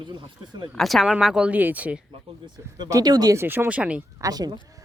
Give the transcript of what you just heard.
আচ্ছা, আমার মা কল দিয়েছে, কেটেও দিয়েছে, সমস্যা নেই, আসেন।